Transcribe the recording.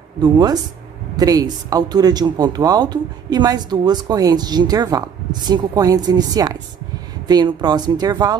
2, 3, altura de um ponto alto e mais duas correntes de intervalo, 5 correntes iniciais. Venho no próximo intervalo.